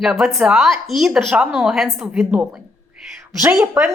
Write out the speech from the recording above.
ВЦА і Державного агентства відновлення. Вже є певні.